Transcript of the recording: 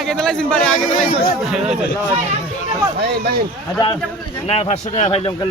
আগে দিলাইছেন বাড়ি, আগে দিলাইছেন। না, 500 টাকা পাইলাম।